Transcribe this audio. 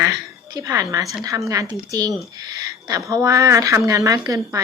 ที่ผ่านมาฉันทำงานจริงๆ แต่เพราะว่าทำงานมากเกินไป